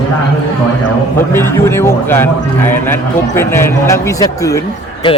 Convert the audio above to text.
ผมมีอยู่ในวงการไอ้นั้น ผมเป็นนักวิชาการ เกิ